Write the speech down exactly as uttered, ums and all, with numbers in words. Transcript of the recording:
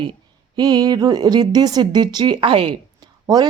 ही रिद्धी सिद्धीची आहे. वरील.